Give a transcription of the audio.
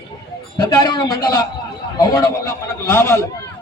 పెద్దారవీడు మండల అవ్వడం వల్ల మనకు లాభాలు.